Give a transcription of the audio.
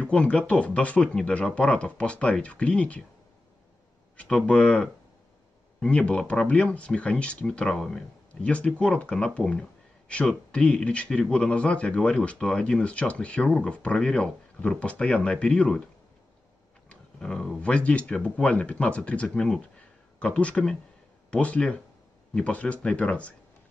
Юкон готов до сотни даже аппаратов поставить в клинике, чтобы не было проблем с механическими травмами. Если коротко, напомню, еще 3 или 4 года назад я говорил, что один из частных хирургов проверял, который постоянно оперирует, воздействие буквально 15-30 минут катушками после непосредственной операции.